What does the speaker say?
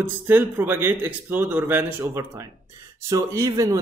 Still propagate, explode, or vanish over time. So even when